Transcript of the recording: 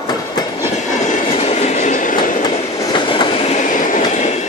(no speech)